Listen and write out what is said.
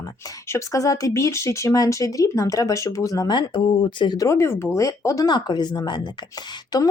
Щоб сказати більший чи менший дріб, нам треба, щоб у цих дробів були однакові знаменники. Тому